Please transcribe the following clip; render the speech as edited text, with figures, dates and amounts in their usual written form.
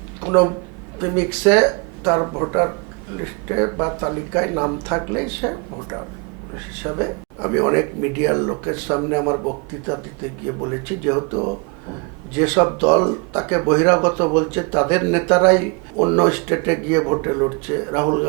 কোনো প্রিমিক্সে তার ভোটার লিস্টে বা তালিকায় নাম থাকলেই সে ভোটার হিসাবে। আমি অনেক মিডিয়ার লোকের সামনে আমার বক্তৃতা দিতে গিয়ে বলেছি, যেহেতু যেসব দল তাকে বহিরাগত বলছে তাদের নেতারাই অন্য স্টেটে গিয়ে ভোটে লড়ছে। রাহুল।